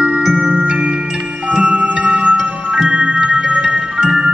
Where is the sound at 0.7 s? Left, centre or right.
Right.